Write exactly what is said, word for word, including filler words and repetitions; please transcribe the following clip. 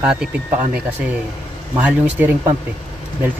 Katipid pa kami kasi mahal yung steering pump eh. Belt.